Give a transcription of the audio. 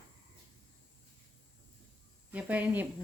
อย่าไปหนีบ